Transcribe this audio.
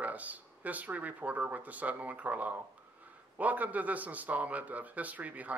History reporter with the Sentinel in Carlisle. Welcome to this installment of History Behind.